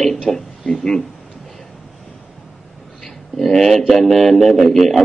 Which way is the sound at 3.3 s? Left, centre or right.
Centre.